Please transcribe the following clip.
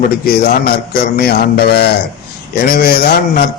தான் நற்கருணை ஆண்டவர். எனவேதான்.